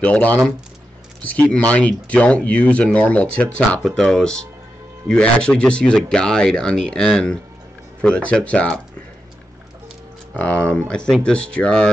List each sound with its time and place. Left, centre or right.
0.0 s speech: centre
3.8 s speech: centre
10.3 s speech: centre